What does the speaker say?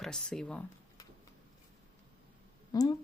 Красиво. Ну,